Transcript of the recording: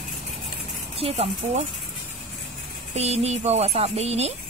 ជាកម្ពស់ពី niveau អក្សរ B នេះ។